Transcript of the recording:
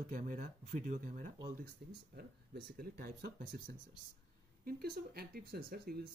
Camera, video camera, all these things are basically types of passive sensors. In case of active sensors, you will